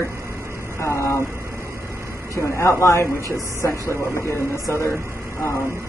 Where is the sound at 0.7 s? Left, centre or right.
Left.